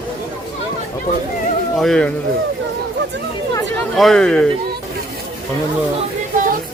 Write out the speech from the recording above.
아, 예, 안녕하세요. 아, 예, 예. 감사합니다.